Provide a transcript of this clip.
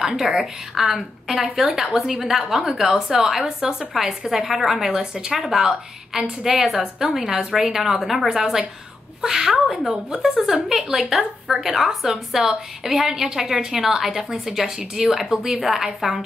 Under. And I feel like that wasn't even that long ago. So I was so surprised because I've had her on my list to chat about. And today as I was filming, I was writing down all the numbers. I was like, wow, in the what, this is amazing. Like, that's freaking awesome. So if you haven't yet checked her channel, I definitely suggest you do. I believe that I found